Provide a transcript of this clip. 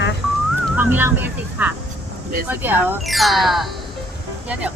ของพี่ลัง basic ค่ะ ก๋วยเตี๋ยว เดี๋ยว